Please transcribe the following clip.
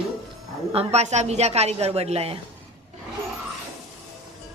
આમ પાછા બીજા કારીગર બદલાયા.